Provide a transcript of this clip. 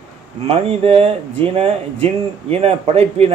மனித ஜின் இன படைப்பின.